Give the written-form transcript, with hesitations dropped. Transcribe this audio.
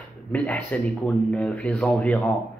من الأحسن يكون في les environs.